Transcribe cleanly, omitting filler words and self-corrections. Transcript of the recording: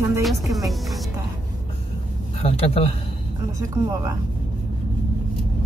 De ellos que me encanta. A ver, cántala. No sé cómo va.